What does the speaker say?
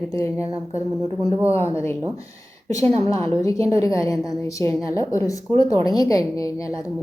എടുത്തു കഴിഞ്ഞാൽ നമുക്കത് മുന്നോട്ട് കൊണ്ടുപോകാവുന്നതേ ഉള്ളൂ. പക്ഷേ നമ്മൾ ആലോചിക്കേണ്ട ഒരു കാര്യം എന്താണെന്ന് വെച്ച് കഴിഞ്ഞാൽ, ഒരു സ്കൂൾ തുടങ്ങിക്കഴിഞ്ഞ് കഴിഞ്ഞാൽ അത്.